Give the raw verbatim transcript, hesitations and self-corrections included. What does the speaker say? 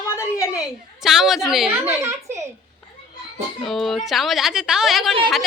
আমাদের ইয়ে নেই, চামচ নেই। ও চামচ আছে, তাও এখন হাতে।